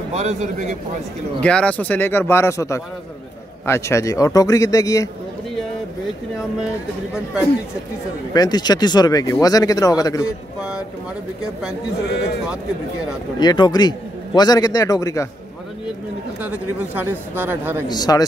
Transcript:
1200 रुपये के 5 किलो। 1100 से लेकर 1200 तक। 1200 रुपये तक। अच्छा जी, और टोकरी कितने की है? टोकरी है बेच रहे हैं हम तकरीबन 3500-3600 रुपये। 3500-3600 रुपये की। वजन कितना होगा तकरीबन? टमाटर बिके 35 रुपये तक, स्वाद के बिके रात को। ये टोकरी वजन कितना है टोकरी का? वजन ये इसमें निकलता है तकरीबन 17.5-18 किलो।